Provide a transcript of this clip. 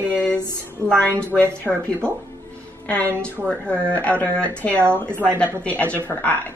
Is lined with her pupil, and her outer tail is lined up with the edge of her eye.